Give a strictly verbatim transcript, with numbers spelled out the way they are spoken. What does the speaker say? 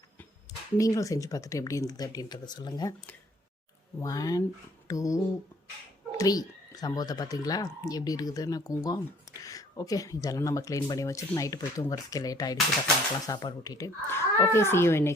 நீங்களும் செஞ்சு பார்த்துட்டு எப்படி இருந்தது அப்படின்றத சொல்லுங்கள். One two three சம்பவத்தை பார்த்தீங்களா எப்படி இருக்குதுன்னு குங்கம். ஓகே, இதெல்லாம் நம்ம க்ளீன் பண்ணி வச்சுட்டு நைட்டு போய் தூங்குறதுக்கே லேட் ஆகிடுச்சு. பசங்களுக்கெல்லாம் சாப்பாடு ஊட்டிட்டு. Okay, see you.